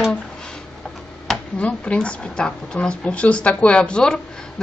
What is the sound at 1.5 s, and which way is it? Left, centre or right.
Speech, centre.